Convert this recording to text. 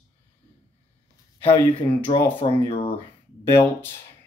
How you can draw from your belt.